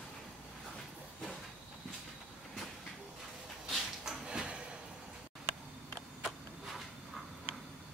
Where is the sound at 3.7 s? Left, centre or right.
Centre.